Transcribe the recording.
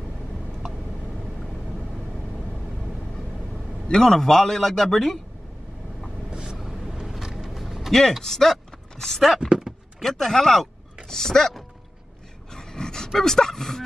You're going to violate like that, Brittany? Yeah, step, step. Get the hell out. Step. Baby, stop.